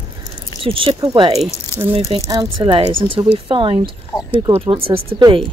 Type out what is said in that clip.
To chip away, removing outer layers until we find who God wants us to be.